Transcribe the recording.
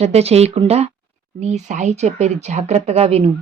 శ్రద్ధ చేయకుండా నీ సాయి చెప్పేది జాగ్రత్తగా విను.